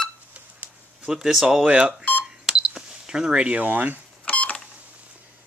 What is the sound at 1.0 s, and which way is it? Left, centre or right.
Speech, centre.